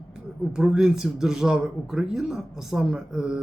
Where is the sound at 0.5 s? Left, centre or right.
Centre.